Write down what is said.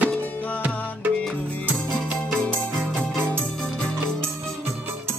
Bukan milikku.